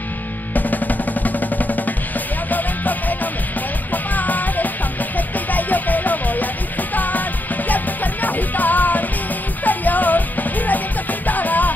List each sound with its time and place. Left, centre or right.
0.6 s music: left